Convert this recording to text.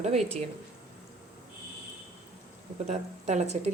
Wait ചെയ്യണം. ഇപ്പോൾ തിളച്ചിട്ടില്ല.